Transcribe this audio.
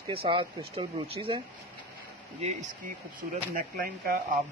के साथ क्रिस्टल ब्रूचीज हैं। ये इसकी खूबसूरत नेकलाइन का आप।